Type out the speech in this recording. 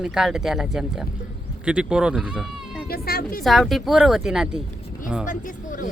मी काढलं त्याला जमत्या. किती पोरं होते तिथं? सावटी पोरं होती ना ती. हां.